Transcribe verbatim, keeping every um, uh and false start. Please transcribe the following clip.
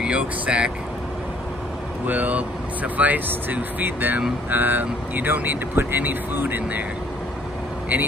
Yolk sac will suffice to feed them. Um, you don't need to put any food in there. Any